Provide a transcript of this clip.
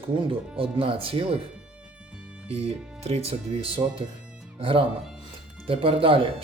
Секунду 1,32 грама. Тепер далі.